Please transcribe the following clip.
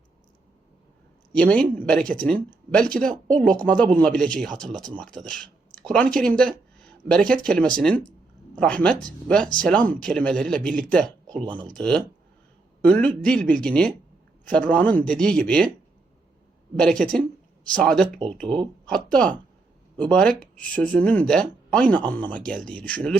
Yemeğin bereketinin belki de o lokmada bulunabileceği hatırlatılmaktadır. Kur'an-ı Kerim'de bereket kelimesinin rahmet ve selam kelimeleriyle birlikte kullanıldığı, ünlü dil bilgini Ferra'nın dediği gibi bereketin saadet olduğu, hatta mübarek sözünün de aynı anlama geldiği düşünülür.